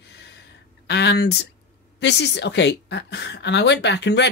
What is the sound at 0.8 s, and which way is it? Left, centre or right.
A woman's voice, left.